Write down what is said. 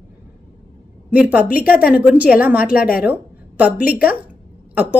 మీరు పబ్లిక్గా తన గురించి ఎలా మాట్లాడారో పబ్లిక్గా.